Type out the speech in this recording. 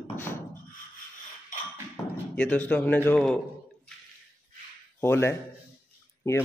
ये दोस्तों हमने जो होल है ये।